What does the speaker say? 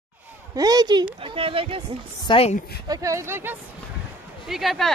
Reggie. Okay, Lucas. Safe. Okay, Lucas. You go back.